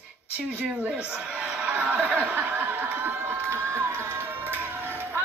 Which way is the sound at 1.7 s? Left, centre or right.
Right.